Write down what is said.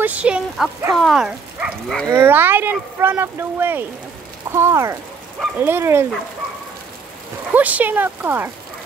Pushing a car right in front of the way. A car, literally. Pushing a car.